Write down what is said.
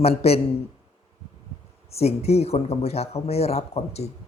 มันเป็นสิ่งที่คนกัมพูชาเขาไม่รับความจริง